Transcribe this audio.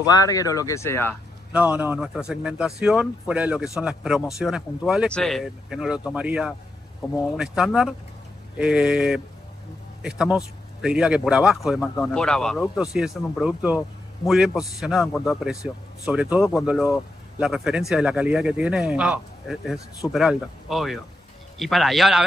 Burger o lo que sea. No, no, nuestra segmentación, fuera de lo que son las promociones puntuales, que no lo tomaría como un estándar, estamos, te diría que por abajo de McDonald's. Por abajo. El producto sigue siendo un producto muy bien posicionado en cuanto a precio, sobre todo cuando la referencia de la calidad que tiene es súper alta. Obvio. Y ahora a